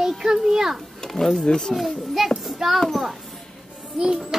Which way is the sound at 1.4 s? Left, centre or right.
Left.